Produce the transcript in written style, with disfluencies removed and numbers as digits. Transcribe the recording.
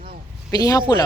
ไปที่เฮาพู้นเหรอ